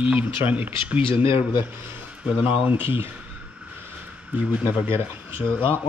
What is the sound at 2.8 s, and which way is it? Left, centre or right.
Speech, right.